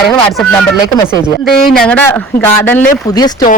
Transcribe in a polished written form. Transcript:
WhatsApp നമ്പറിലേക്ക് message ചെയ്യാം. ഞങ്ങളുടെ ഗാർഡനിലെ പുതിയ.